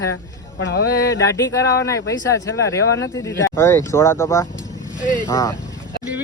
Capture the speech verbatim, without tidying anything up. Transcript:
પણ હવે દાઢી કરાવવાના પૈસા છેલ્લા રહેવા નથી દીધા. ઓય, સોડા તો પા. હા.